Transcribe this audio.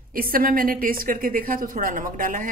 इस समय मैंने टेस्ट करके देखा तो थोड़ा नमक डाला है।